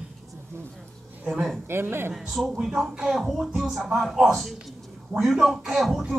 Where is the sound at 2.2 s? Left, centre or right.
Centre.